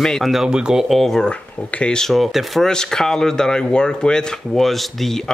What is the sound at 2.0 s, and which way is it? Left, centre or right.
Speech, centre.